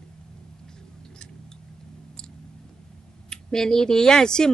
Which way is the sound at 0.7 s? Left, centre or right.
Centre.